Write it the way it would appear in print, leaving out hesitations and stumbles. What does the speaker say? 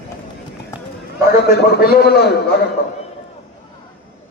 జాగ్రత్త, ఇప్పుడు పిల్లలు ఉన్నారు, జాగ్రత్త.